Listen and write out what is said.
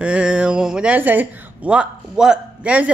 What I say? What? That's.